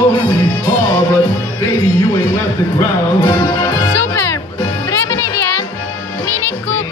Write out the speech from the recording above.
Far, but baby, you ain't left the ground. Super! Bremen igen, Mini Cooper.